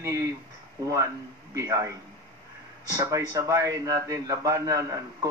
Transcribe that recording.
Anyone behind. Sabay-sabay natin labanan ang